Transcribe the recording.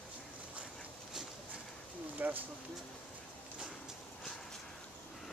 Mess up here.